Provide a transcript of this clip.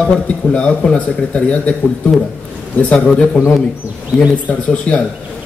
Articulado con las Secretarías de Cultura, Desarrollo Económico, Bienestar Social,